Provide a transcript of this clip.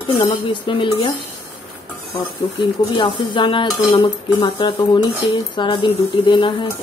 तो नमक भी इसमें मिल गया, और क्योंकि इनको भी ऑफिस जाना है तो नमक की मात्रा तो होनी चाहिए, सारा दिन ड्यूटी देना है।